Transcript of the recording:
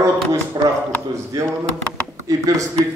Короткую справку, что сделано, и перспективу.